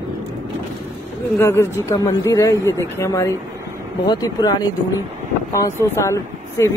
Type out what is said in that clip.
गंगागर जी का मंदिर है। ये देखिए हमारी बहुत ही पुरानी धूनी, 500 साल से भी।